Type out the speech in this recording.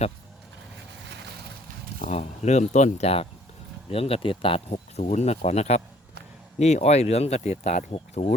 ครับ เริ่มต้นจาก เหลืองเกษตรศาสตร์ 60 มาก่อนนะครับ นี่อ้อยเหลืองเกษตรศาสตร์ 60